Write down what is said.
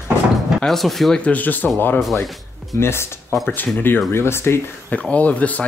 I also feel like there's just a lot of like missed opportunity or real estate. Like all of this